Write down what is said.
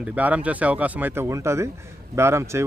బేరం చేసే అవకాశం అయితే ఉంటుంది. బేరం.